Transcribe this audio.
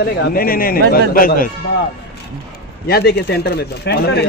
नहीं नहीं नहीं नहीं, बस बस बस। यहाँ देखिए सेंटर में एकदम।